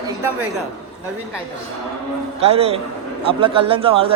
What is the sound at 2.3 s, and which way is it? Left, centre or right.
Speech, centre.